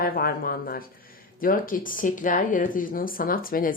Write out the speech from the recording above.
Ve armağanlar. Diyor ki çiçekler yaratıcının sanat ve